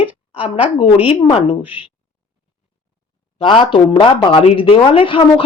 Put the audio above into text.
আমরা গরিব মানুষ। তা তোমরা বাড়ির দেওয়ালে খামোখা।